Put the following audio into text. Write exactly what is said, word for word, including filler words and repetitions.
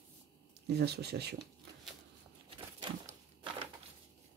Les associations.